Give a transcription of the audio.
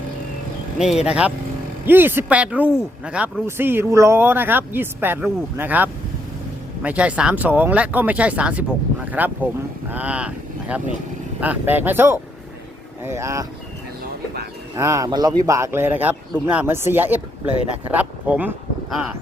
นี่นะครับ 28 รูนะครับ รูซี่รูล้อนะครับ 28 รูนะครับ ไม่ใช่ 32 และก็ไม่ใช่ 36 นะครับผม นะครับนี่ อ่ะแบกไหมโซ่ เออ มันเราวิบากเลยนะครับ ดุมหน้าเหมือน CRF เลยนะครับผม